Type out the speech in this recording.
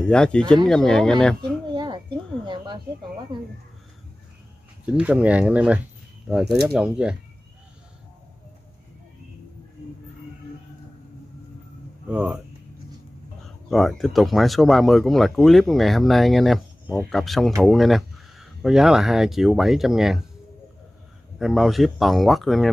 Giá chỉ 900 ngàn nha anh em. Có giá là 900 ngàn bao ship toàn quốc nha. 900 ngàn anh em ơi. Rồi cho giáp rộng chưa. Rồi. Rồi tiếp tục mã số 30 cũng là cuối clip của ngày hôm nay nha anh em. Một cặp song thụ nha anh em. Có giá là 2.700.000. Em bao ship toàn quốc luôn nha.